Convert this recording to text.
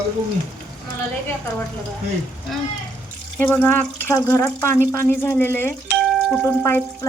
मला लय बेकार वाटलं बा. हे बघा, अख्ख्या घरात पाणी पाणी झालेलं आहे. कुठून पाईप.